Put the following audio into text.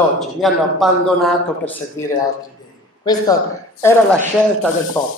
Oggi mi hanno abbandonato per servire altri dei. Questa era la scelta del popolo.